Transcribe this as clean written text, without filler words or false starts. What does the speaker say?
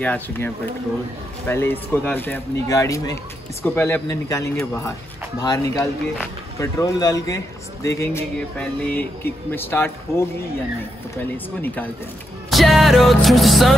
आ चुके हैं पेट्रोल, पहले इसको डालते हैं अपनी गाड़ी में, इसको पहले अपने निकालेंगे बाहर, बाहर निकाल के पेट्रोल डाल के देखेंगे कि पहले किक में स्टार्ट होगी या नहीं। तो पहले इसको निकालते हैं।